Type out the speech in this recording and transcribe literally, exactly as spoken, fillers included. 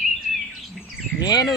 నేను.